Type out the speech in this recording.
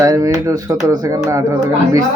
4 minute ও 17 second না 18 second, 20।